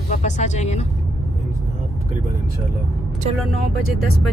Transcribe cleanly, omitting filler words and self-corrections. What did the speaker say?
वापस आ जाएंगे ना? हाँ, तकरीबन इंशाल्लाह। चलो 9 बजे 10 बजे।